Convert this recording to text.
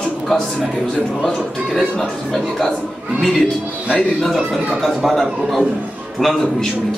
Kukaa sisi na kero zetu, tunapaswa kutekeleza na tuzifanyie kazi immediately, na hili linaanza kufanyika kazi baada ya kutoka humu, tunaanza kulishughulikia.